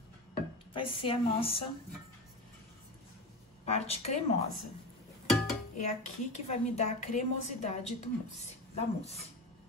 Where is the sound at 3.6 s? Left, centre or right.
Centre.